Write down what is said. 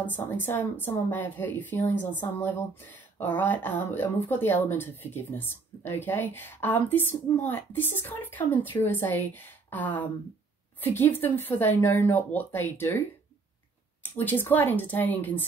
Something. Someone may have hurt your feelings on some level. All right. And we've got the element of forgiveness. Okay. This is kind of coming through as a forgive them for they know not what they do, which is quite entertaining.